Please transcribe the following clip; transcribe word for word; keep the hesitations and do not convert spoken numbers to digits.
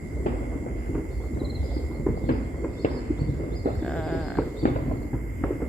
ก็